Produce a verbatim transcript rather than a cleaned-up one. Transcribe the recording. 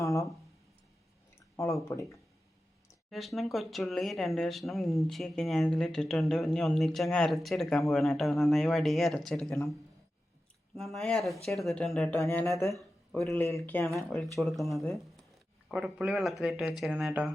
മുളക് പൊടി, കഷ്ണം കൊച്ചുള്ളി, രണ്ട് കഷ്ണം ഇഞ്ചിയൊക്കെ ഞാനിതിലിട്ടിട്ടുണ്ട്. ഇനി ഒന്നിച്ചങ്ങ് അരച്ചെടുക്കാൻ പോവാണ് കേട്ടോ. നന്നായി വടിയെ അരച്ചെടുക്കണം. നന്നായി അരച്ചെടുത്തിട്ടുണ്ട് കേട്ടോ. ഞാനത് ഉരുളിയിലേക്കാണ് ഒഴിച്ചു കൊടുക്കുന്നത്. കുടപ്പുളി വെള്ളത്തിലിട്ട് വെച്ചിരുന്നത് കേട്ടോ.